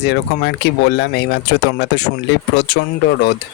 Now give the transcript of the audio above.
যেরকম আর কি বললাম এইমাত্র, তোমরা তো শুনলেই প্রচণ্ড রোদ।